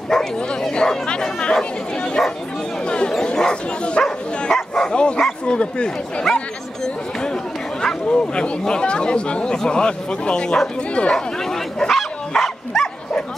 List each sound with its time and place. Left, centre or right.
0.1 s bow-wow: centre
2.9 s speech: centre
11.0 s bow-wow: centre